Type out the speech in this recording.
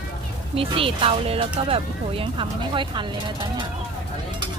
มีสี่เตาเลยแล้วก็แบบโหยังทำไม่ค่อยทันเลยนะจ๊ะเนี่ย